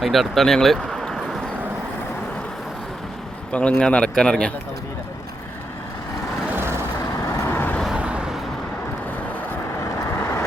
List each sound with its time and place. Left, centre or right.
0.0 s speech: centre
3.5 s a man's voice: centre
7.2 s vehicle: left
7.5 s vehicle: left
7.9 s vehicle: centre
9.8 s vehicle: left